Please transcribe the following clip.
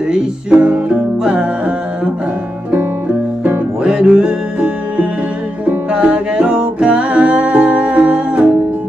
青春は燃えるかげろうか。